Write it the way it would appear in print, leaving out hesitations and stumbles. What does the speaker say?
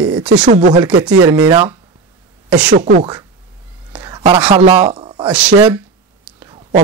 تشوبها الكثير من الشكوك. رحل الشاب.